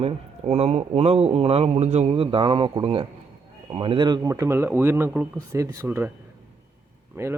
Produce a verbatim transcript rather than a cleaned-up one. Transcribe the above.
உணவு உணவு உங்களால் முடிஞ்சவங்களுக்கு தானமாக கொடுங்க. மனிதர்களுக்கு மட்டுமல்ல, உயிரினங்களுக்கும் சேர்த்து சொல்கிறேன். மேலும்.